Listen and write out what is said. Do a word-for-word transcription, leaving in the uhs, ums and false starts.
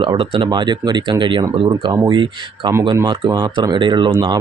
അവിടെ തന്നെ ഭാര്യക്കും കടിക്കാൻ കഴിയണം. അത് വെറും കാമുകി കാമുകന്മാർക്ക് മാത്രം ഇടയിലുള്ള ഒന്നാ.